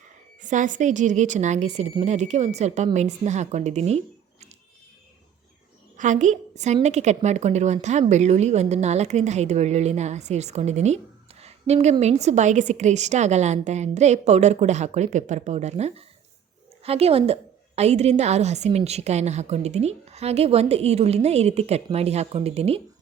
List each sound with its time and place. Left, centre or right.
0.4 s a woman's voice: right
6.0 s a woman's voice: right